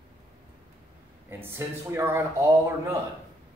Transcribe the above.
And since we are on all or none,